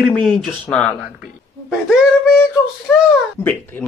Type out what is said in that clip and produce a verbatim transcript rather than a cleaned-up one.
মেয়ে জ্যোৎস্না লাগবে। বেদের মেয়ে জ্যোৎস্না? বেদের।